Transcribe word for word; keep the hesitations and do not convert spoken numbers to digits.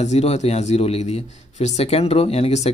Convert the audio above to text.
Zero है तो यहाँ जीरो लिख दिए। फिर सेकेंड रो यानी कि।